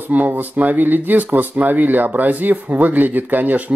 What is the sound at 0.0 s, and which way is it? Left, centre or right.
Speech, right.